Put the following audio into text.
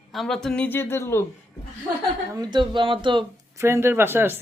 আমরা তো নিজেদের লোক। আমি তো আমার তো ফ্রেন্ডের বাসায় আসছি।